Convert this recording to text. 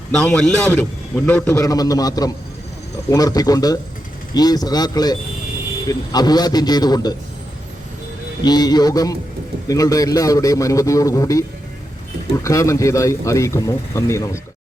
നാം എല്ലാവരും മുന്നോട്ട് വരണമെന്ന് മാത്രം ഉണർത്തിക്കൊണ്ട്, ഈ സഖാക്കളെ അഭിവാദ്യം ചെയ്തുകൊണ്ട് ഈ യോഗം നിങ്ങളുടെ എല്ലാവരുടെയും അനുമതിയോടുകൂടി ഉദ്ഘാടനം ചെയ്തതായി അറിയിക്കുന്നു. നന്ദി, നമസ്കാരം.